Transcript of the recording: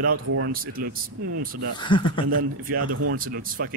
Without horns, it looks so that, and then if you add the horns, it looks fucking.